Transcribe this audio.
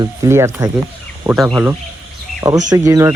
Clear থাকে, ওটা ভালো। অবশ্যই গ্রিন।